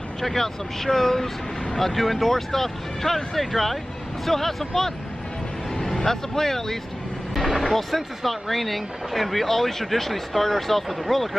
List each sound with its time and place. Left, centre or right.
0.2 s speech: centre
7.3 s speech: centre